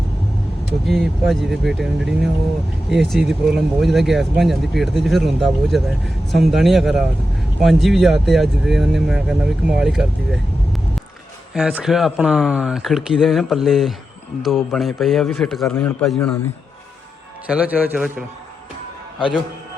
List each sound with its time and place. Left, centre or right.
0.9 s speech: centre
17.5 s speech: centre